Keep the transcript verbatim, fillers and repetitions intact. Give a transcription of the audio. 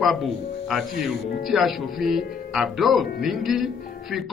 Pabò àti èrú tí aṣòfin Abdul Ningi fi.